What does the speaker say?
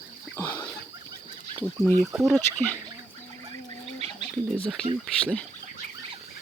О, тут мої курочки. Туди за хліб пішли.